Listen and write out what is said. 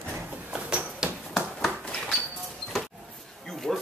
You work.